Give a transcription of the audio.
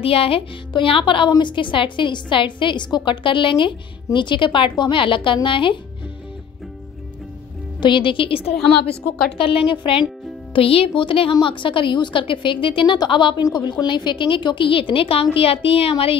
दिया है। तो यहाँ पर अब हम इसके साइड से, इस साइड से इसको कट कर लेंगे। नीचे के पार्ट को हमें अलग करना है। तो ये देखिए इस तरह हम आप इसको कट कर लेंगे फ्रेंड। तो ये बोतलें हम अक्सर कर यूज़ करके फेंक देते हैं ना, तो अब आप इनको बिल्कुल नहीं फेंकेंगे क्योंकि ये इतने काम की आती हैं हमारे।